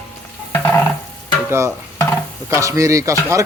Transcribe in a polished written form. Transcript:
এটা কাশ্মীরি, কাশ্মীর।